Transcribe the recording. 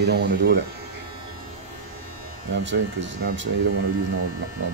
You don't want to do that. You know what I'm saying? Because, you know what I'm saying, you don't want to leave no.